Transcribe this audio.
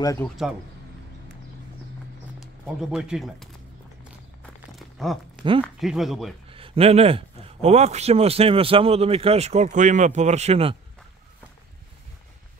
Leze u štalu. Ovdje boje čizme. A? Hm? Čizme da boješ. Ne, ne. Ovako ćemo snimati, samo da mi kažeš koliko ima površina.